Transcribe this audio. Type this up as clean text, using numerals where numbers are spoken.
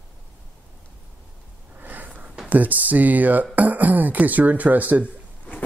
Let's see, in case you're interested.